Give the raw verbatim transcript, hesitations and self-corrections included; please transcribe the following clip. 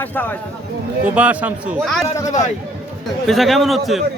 Copa Shamsu. পেশা কেমন হচ্ছে?